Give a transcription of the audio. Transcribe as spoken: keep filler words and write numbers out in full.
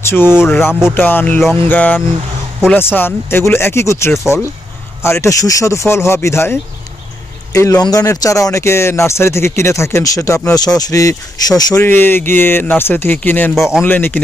লিচু, rambutan, longan, পোলাসান এগুলো একই গোত্রের ফল। আর এটা সুস্বাদু ফল হওয়া বিধায় এই লঙ্গানের চারা অনেকে নার্সারি থেকে কিনে থাকেন, সেটা আপনারা সরাসরি সশরীরে গিয়ে নার্সারি থেকে কিনেন বা অনলাইনে কিনে।